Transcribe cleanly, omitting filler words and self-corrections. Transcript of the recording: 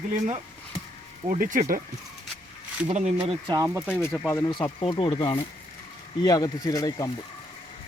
ഇതിൽ നിന്ന് ഒടിച്ചിട്ട് ഇവിടെ നിന്നൊരു ചാമ്പത്തൈ വെച്ചപ്പോൾ അതിനൊരു സപ്പോർട്ട് കൊടുത്തതാണ് ഈ അകത്തിച്ചീരയുടെ ഈ കമ്പ്.